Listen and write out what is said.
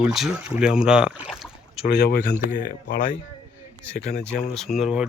তুলছি, তুলে আমরা চলে যাব এখান থেকে পাড়ায়। সেখানে যেয়ে আমরা সুন্দরভাবে।